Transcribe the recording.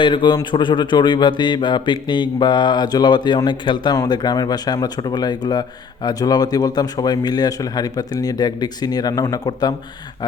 এরকম ছোট ছোট চড়ুই ভাতি বা পিকনিক বা জোলাবাতি অনেক খেলতাম। আমাদের গ্রামের বাসায় আমরা ছোটোবেলায় এগুলা জোলাবাতি বলতাম। সবাই মিলে আসলে হাঁড়ি পাতিল নিয়ে ডেক ডেক্সি নিয়ে রান্নাবান্না করতাম।